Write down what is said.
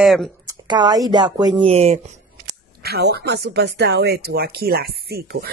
Kawaida kwenye hawa masuperstar wetu wa kila siku.